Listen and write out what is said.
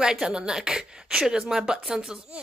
Right on the neck. Triggers my butt senses.